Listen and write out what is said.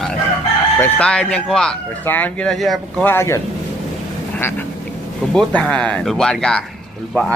First time niyang kuha. First time kina siya kuha gyud. Kubutan. Kulbuan ka. Kulbaan.